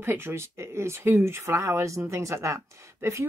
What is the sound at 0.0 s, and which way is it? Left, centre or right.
Speech, right.